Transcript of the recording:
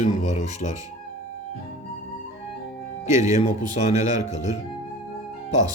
Varoşlar. Geriye mapushaneler kalır.